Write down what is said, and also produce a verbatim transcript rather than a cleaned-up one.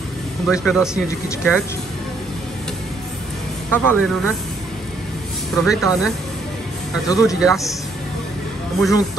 Com dois pedacinhos de Kit Kat. Tá valendo, né? Aproveitar, né? É tudo de graça. Tamo junto.